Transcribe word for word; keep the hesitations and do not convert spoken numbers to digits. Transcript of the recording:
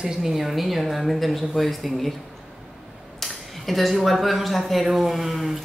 Si es niño o niño, realmente no se puede distinguir. Entonces igual podemos hacer un...